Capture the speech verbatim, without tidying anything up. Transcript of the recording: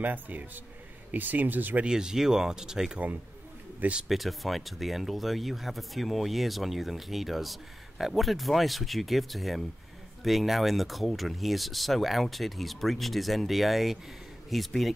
Matthews. He seems as ready as you are to take on this bitter fight to the end, although you have a few more years on you than he does. Uh, what advice would you give to him, being now in the cauldron? He is so outed, he's breached his N D A, he's been